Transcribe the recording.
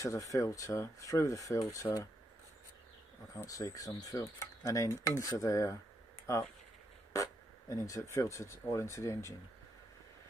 To the filter, through the filter, I can't see because I'm filtered, and then into there, up, and into filtered oil into the engine.